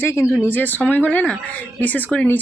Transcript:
কিন্তু নিজের সময় হলে না, বিশেষ করে।